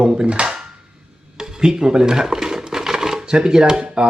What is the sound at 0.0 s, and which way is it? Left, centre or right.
Speech, right.